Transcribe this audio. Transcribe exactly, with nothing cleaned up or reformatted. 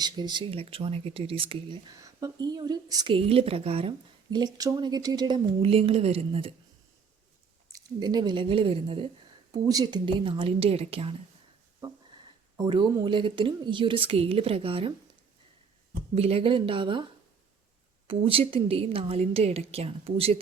ആവിഷ്കരിച്ച electronegativity scale. അപ്പം ഈ ഒരു സ്കെയിൽ പ്രകാരം ഇലക്ട്രോനെഗറ്റിവിറ്റിയുടെ മൂല്യങ്ങൾ വരുന്നത്, ഇതിന്റെ വിലകൾ വരുന്നത് പൂജ്യത്തിന്റെയും നാലിന്റെ ഇടയ്ക്കാണ്. അപ്പം ഓരോ മൂലകത്തിനും ഈ ഒരു സ്കെയിൽ പ്രകാരം വിലകൾ ഉണ്ടാവുക പൂജ്യത്തിന്റെയും നാലിന്റെ ഇടയ്ക്കാണ്. പൂജ്യത്തിന്.